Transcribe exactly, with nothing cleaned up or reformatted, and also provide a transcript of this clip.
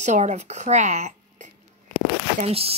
Sort of crack. Them.